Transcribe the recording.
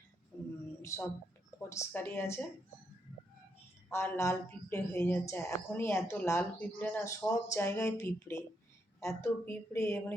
সব পরিষ্কারই আছে। আর লাল পিঁপড়ে হয়ে যাচ্ছে এখনই, এত লাল পিঁপড়ে না, সব জায়গায় পিঁপড়ে, এত পিঁপড়ে মানে।